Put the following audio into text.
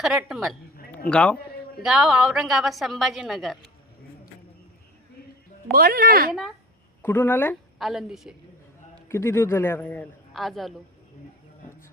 खरटमल. गाव? गाव औरंगाबाद, संभाजीनगर. बोल ना. कुठून आले? आळंदीचे. किती दिवस झाले आता यायला? आज आलो.